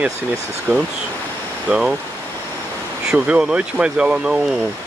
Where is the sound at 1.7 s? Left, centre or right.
Centre.